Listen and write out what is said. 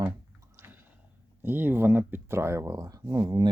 І вона підтраювала. Ну, в